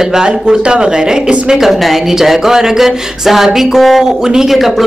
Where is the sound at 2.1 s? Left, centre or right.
Centre.